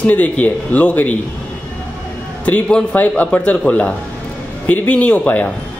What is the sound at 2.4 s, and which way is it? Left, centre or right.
A woman's voice, left.